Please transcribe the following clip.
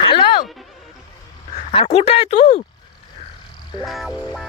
Hello, अरे कुठं आहे तू?